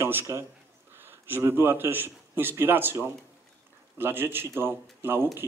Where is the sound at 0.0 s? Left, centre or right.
Right.